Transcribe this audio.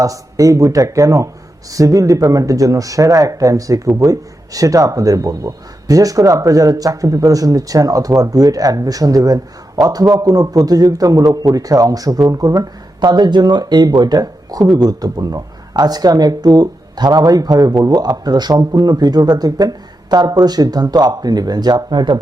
এই বইটা কেন সিভিল ডিপার্টমেন্টের জন্য সেরা একটা এমসিকিউ বই সেটা আপনাদের বলবো। বিশেষ করে আপনারা যারা চাকরি প্রিপারেশন নিচ্ছেন অথবা ডুয়েট অ্যাডমিশন দেবেন অথবা কোনো প্রতিযোগিতামূলক পরীক্ষায় অংশগ্রহণ করবেন, তাদের জন্য এই বইটা খুবই গুরুত্বপূর্ণ। আজকে আমি একটু ধারাবাহিকভাবে বলবো, আপনারা সম্পূর্ণ ভিডিওটা দেখবেন, তারপরে সিদ্ধান্ত আপনি নেবেন যে আপনার এটা।